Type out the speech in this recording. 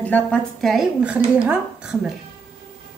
La pâte تاعي ونخليها تخمر.